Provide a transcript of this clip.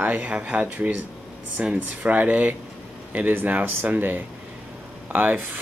I have had trees since Friday. It is now Sunday. I